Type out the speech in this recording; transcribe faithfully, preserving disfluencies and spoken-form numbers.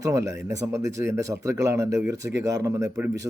മാത്രമല്ല, എന്നെ സംബന്ധിച്ച് എന്റെ ശത്രുക്കളാണ് എന്റെ ഉയർച്ചയ്ക്ക് കാരണമെന്ന് എപ്പോഴും വിശ്വസിക്കുന്ന.